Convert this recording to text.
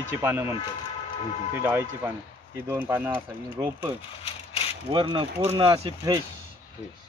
डाळीची पानं म्हणतात, ती डाळीची पानं, ती दोन पानं असावी. रोपं वरण पूर्ण अशी फ्रेश.